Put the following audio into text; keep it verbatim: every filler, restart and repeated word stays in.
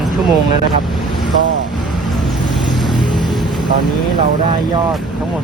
ชั่วโมงแล้วนะครับ ก็ ตอนนี้เราได้ยอดทั้งหมด